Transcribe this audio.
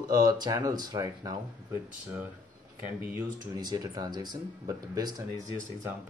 Channels right now which can be used to initiate a transaction, but the best and easiest example.